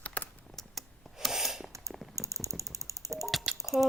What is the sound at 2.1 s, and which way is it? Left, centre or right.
Mechanisms, right.